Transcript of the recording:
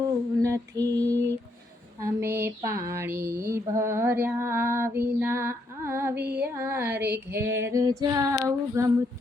નથી. અમે પાણી ભર્યા વિના આવ્યા રે, ઘેર જાવું ગમતું.